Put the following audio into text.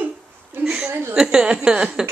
Michelangelo.